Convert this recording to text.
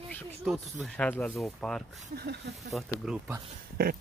Și totul se ducează la zooparc, toată grupa.